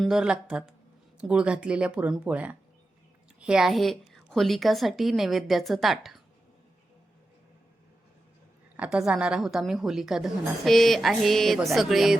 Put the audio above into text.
सुंदर लागतात गूळ घातलेल्या पुरणपोळ्या. हे आहे होलिकासाठी नैवेद्याचं ताट. आता जाणार आहोत आम्ही होलिका दहनासाठी. हे आहेत बघा, ही सगळे.